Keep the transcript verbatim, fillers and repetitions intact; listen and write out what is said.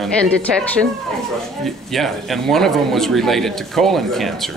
And detection? Yeah, and one of them was related to colon cancer.